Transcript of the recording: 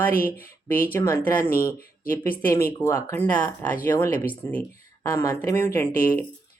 వారి బీజ మంత్రాన్ని జపిస్తే మీకు అఖండ రాజయోగం లభిస్తుంది. ఆ మంత్రం ఏమిటంటే,